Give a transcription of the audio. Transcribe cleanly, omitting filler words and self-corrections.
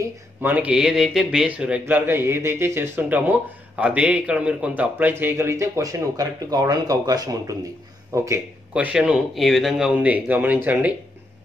మనకి ఏదైతే బేస్ రెగ్యులర్గా ఏదైతే చేస్తుంటామో అదే ఇక్కడ మీరు కొంత అప్లై చేయగలిగితే క్వశ్చన్ కరెక్ట్ కావడానికి అవకాశం ఉంటుంది. ఓకే, క్వశ్చన్ ఈ విధంగా ఉంది, గమనించండి.